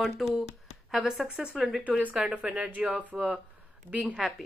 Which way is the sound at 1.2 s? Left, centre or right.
Right.